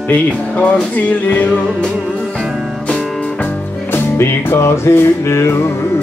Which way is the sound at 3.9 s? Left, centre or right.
Left.